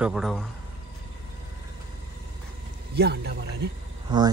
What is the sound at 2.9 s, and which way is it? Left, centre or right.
Speech, right.